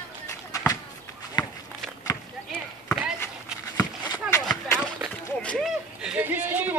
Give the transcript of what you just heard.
That's kind of foul. Oh, me? He's holding.